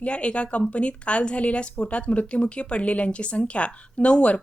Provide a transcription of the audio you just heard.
एका कंपनीत काल झालेल्या स्फोटात मृत्युमुखी पडलेल्यांची संख्या 9वर.